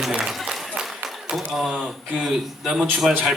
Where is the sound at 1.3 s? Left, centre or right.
Centre.